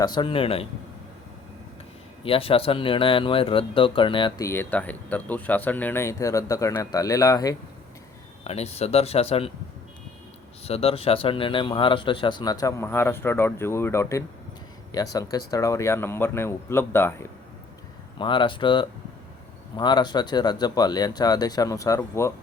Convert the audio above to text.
शासन निर्णय या शासन निर्णयान्वये रद्द करण्यात येत आहे. तर तो शासन निर्णय इथे रद्द करण्यात आलेला आहे आणि सदर शासन निर्णय महाराष्ट्र शासनाच्या maharashtra.gov.in या संकेतस्थळावर या नंबरने उपलब्ध आहे. महाराष्ट्राचे राज्यपाल यांच्या आदेशानुसार व.